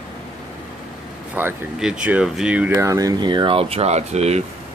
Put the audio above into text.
If I could get you a view down in here, I'll try to.